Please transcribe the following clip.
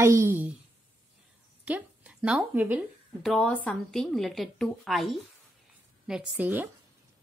Okay, now we will draw something related to I. Let's say.